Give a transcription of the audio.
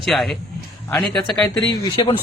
आहे आणि त्याचा काहीतरी विषय पण.